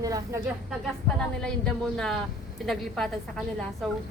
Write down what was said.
Nagasta na nila yung damo na pinaglipatan sa kanila. So,